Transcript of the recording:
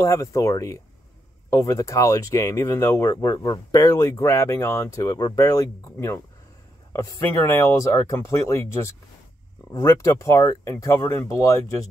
Have authority over the college game, even though we're barely grabbing onto it. We're barely, our fingernails are completely just ripped apart and covered in blood, just